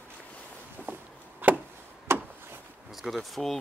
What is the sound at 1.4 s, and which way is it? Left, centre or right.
Chop, right.